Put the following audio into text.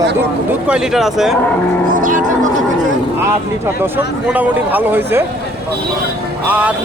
দুধ কয় লিটার আছে? 8 লিটার। দর্শক, মোটামুটি ভালো হয়েছে। 8।